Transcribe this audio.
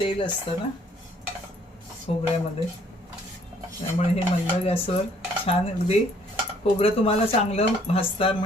तेल असतं ना खोबऱ्यामध्ये, त्यामुळे हे मंद गॅसवर छान अगदी खोबरं तुम्हाला चांगलं भाजता.